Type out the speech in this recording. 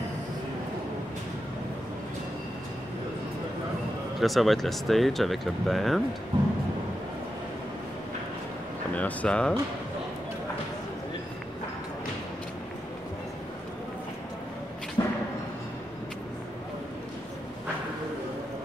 Là, ça va être le stage avec le band. Première salle.